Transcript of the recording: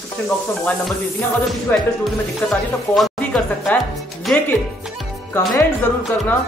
Description box में mobile number भी देंगे। अगर किसी को एड्रेस ढूंढने में दिक्कत आ रही है तो कॉल भी कर सकता है, लेकिन कमेंट जरूर करना।